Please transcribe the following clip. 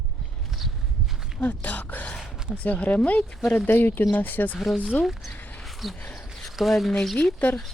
Отак. Ось гримить, передають у нас зараз грозу, шквальний вітер.